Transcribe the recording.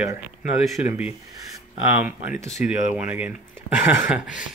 Are. No, they shouldn't be. I need to see the other one again.